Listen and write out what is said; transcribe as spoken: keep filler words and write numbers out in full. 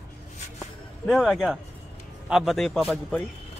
नहीं होगा क्या? आप बताइए पापा की परी।